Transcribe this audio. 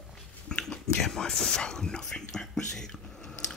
Yeah, my phone, I think that was it.